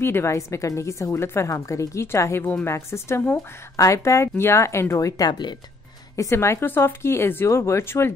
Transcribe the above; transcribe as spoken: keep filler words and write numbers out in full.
भी डिवाइस में करने की सहूलत फराहम करेगी, चाहे वो मैक सिस्टम हो, आईपैड या एंड्रॉइड टैबलेट। इसे माइक्रोसॉफ्ट की एज्योर वर्चुअल।